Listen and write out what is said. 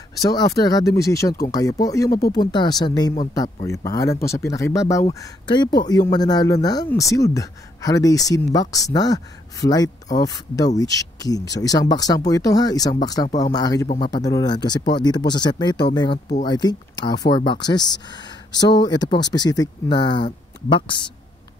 So after randomization, kung kayo po yung mapupunta sa name on top or yung pangalan po sa pinakaibabaw, kayo po yung mananalo ng sealed holiday scene box na Flight of the Witch King. So isang box lang po ito ha, isang box lang po ang maaari nyo pong mapanalunan kasi po dito po sa set na ito meron po I think 4 boxes. So ito po ang specific na box.